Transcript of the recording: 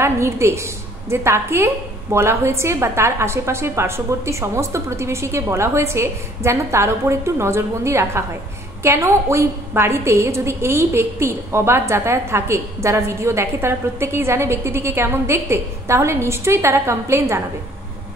নির্দেশ যে তাকে বলা হয়েছে বা তার আশেপাশের পার্শ্ববর্তী সমস্ত প্রতিবেশীকে বলা হয়েছে যেন তার ওপর একটু নজরবন্দি রাখা হয়। কেন ওই বাড়িতে যদি এই ব্যক্তির অবাধ যাতায়াত থাকে, যারা ভিডিও দেখে তারা প্রত্যেকেই জানে ব্যক্তিটিকে কেমন দেখতে, তাহলে নিশ্চয়ই তারা কমপ্লেন জানাবে।